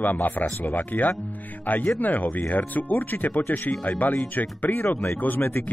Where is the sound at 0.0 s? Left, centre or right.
Left.